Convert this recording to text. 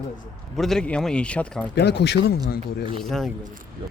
Burada direkt ama inşaat kanka. Bir anda koşalım mı kanka oraya doğru? Sen güvenim. Yok.